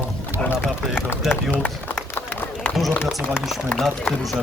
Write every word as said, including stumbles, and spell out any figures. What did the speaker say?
To naprawdę jego debiut. Dużo pracowaliśmy nad tym, żeby.